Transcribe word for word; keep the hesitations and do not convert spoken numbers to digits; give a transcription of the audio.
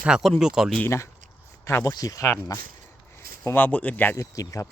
ถ้าคนอยู่เกาหลีนะ ถ้าบ่ขี้คร้านนะ ผมว่าบ่อึดอยากอึดกินครับ